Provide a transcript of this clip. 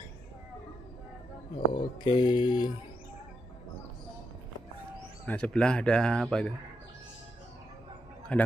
Oke. Nah, sebelah ada apa itu? Kandang.